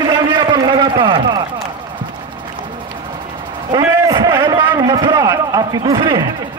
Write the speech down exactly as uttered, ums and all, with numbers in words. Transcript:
जांघिया पर लगातार। उमेश पहलवान मथुरा आपकी दूसरी है।